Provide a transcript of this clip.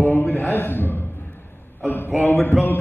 Born with asthma. I was born with bronchitis.